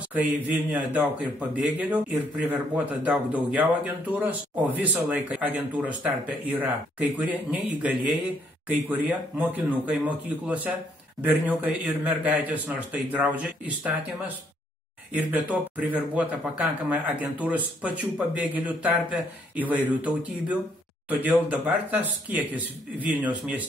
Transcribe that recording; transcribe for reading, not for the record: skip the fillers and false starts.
Kai Vilniuje daug ir pabėgėlių, ir priverbuota daug daugiau agentūros, o visą laiką agentūros tarpe yra kai kurie neįgalieji, kai kurie mokinukai mokyklose, berniukai ir mergaitės, nors tai draudžia įstatymas. Ir be to priverbuota pakankamai agentūros pačių pabėgėlių tarpe įvairių tautybių. Todėl dabar tas kiekis Vilniaus mieste.